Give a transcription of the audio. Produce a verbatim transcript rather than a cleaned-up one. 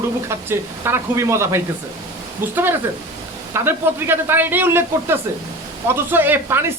ডুবু খাচ্ছে, তারা খুবই মজা পাইতেছে। বুঝতে পেরেছেন? তাদের পত্রিকাতে তারা এটাই উল্লেখ করতেছে। অথচ এই পানি।